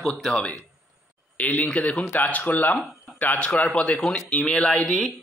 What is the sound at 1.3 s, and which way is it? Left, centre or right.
Speech, left.